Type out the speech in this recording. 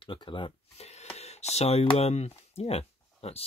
Look at that. So yeah, that's